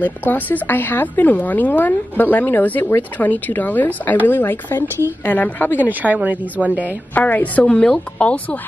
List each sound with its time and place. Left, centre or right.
0.3 s a woman's voice: left
5.9 s a woman's voice: right
7.2 s a woman's voice: centre